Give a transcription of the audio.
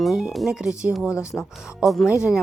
Не кричи голосно. Обмеження.